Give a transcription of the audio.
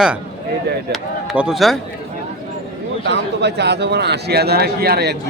কত চায়? দাম তো ভাই চার্জ হবে 80,000 কি আর এক।